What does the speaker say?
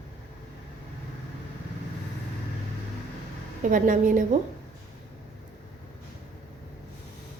এবার নামিয়ে নেব।